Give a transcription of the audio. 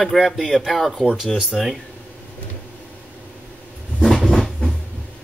I grabbed the power cord to this thing.